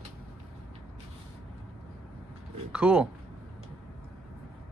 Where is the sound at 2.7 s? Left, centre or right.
Centre.